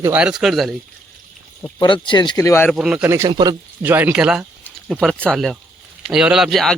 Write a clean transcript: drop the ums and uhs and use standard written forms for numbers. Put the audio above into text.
ते वायरच कट झाली, तर परत चेंज केली वायर, पूर्ण कनेक्शन परत जॉईन केला आणि परत चालल्या. एवढ्याला आमची आग.